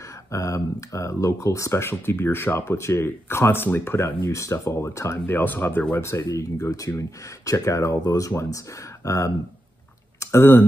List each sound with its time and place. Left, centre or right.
0.3 s speech: left
4.2 s speech: left
6.0 s speech: left
10.1 s a sound: left